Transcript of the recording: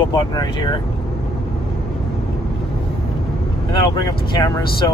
Button right here. And that'll bring up the cameras. So